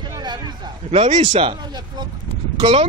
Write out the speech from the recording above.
Le avisa. Colón.